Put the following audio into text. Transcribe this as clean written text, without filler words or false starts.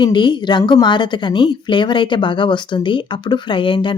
పిండి రంగు మారదు కానీ ఫ్లేవర్ అయితే బాగా వస్తుంది. అప్పుడు ఫ్రై అయిందని.